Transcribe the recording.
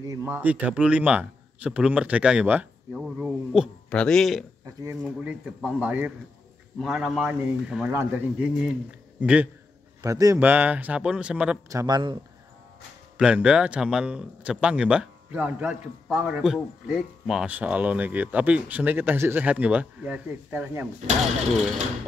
35 sebelum merdeka nggih, Mbah? Ya urung. Wah, berarti Dadi ngungkuli Jepang balik mana maning sama Belanda sing dingin. Nggih. Berarti Mbah Sapun semerep zaman Belanda, zaman Jepang nggih, Mbah? Belanda, Jepang, Republik. Masya Allah niki. Tapi seniki tesih sehat nggih, Mbah? Ya sih terusnya. Wah.